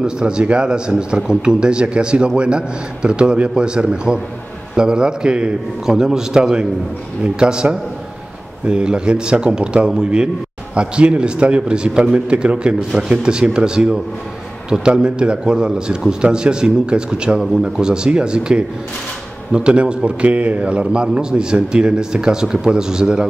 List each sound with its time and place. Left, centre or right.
0.0 s a man's voice: centre